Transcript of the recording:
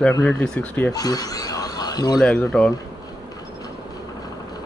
Definitely 60 FPS, no lags at all.